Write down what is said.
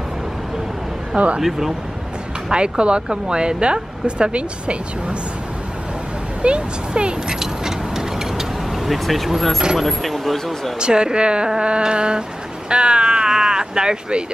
Olha lá. Livrão. Aí coloca a moeda, custa 20 cêntimos. 20 cêntimos. 20 cêntimos é essa moeda que tem um 2 e um 0. Tcharam! Ah, Darth Vader.